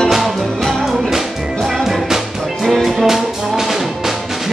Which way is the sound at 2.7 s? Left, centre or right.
Centre.